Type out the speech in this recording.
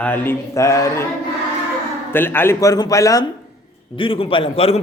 আলিফ তার। তাহলে আলিফ কয় রকম পাইলাম? দুই রকম পাইলাম। কয় রকম?